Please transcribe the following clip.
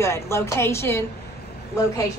Good. Location, location.